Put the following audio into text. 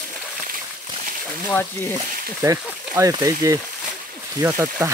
Mua chi. Ai peb ces tsis yog tag tag.